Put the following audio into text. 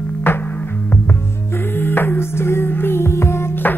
He used to be a king.